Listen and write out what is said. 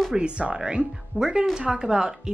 Resoldering, we're going to talk about a